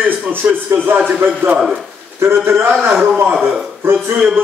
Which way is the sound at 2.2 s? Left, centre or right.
Right.